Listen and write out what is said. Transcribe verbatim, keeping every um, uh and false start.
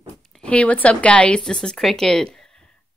Hey, what's up, guys? This is Cricket.